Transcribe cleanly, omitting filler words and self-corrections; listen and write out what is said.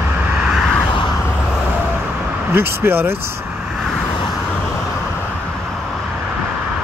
Lüks bir araç.